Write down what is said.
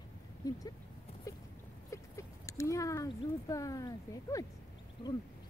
Hähnchen. Zick, zick, zick. Ja, super. Sehr gut. Rum.